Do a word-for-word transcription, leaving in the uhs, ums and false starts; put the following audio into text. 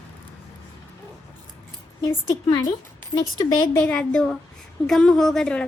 ನೀವು ಸ್ಟಿಕ್ ಮಾಡಿ. ನೆಕ್ಸ್ಟ್ ಬೇಗ ಬೇಗ ಅದು ಗಮ್ ಹೋಗೋದ್ರೊಳಗೆ.